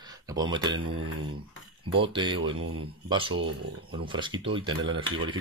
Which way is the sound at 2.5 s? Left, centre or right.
Right.